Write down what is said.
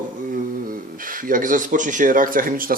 Jak rozpocznie się reakcja chemiczna.